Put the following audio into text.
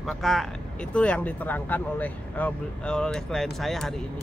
Maka itu yang diterangkan oleh klien saya hari ini.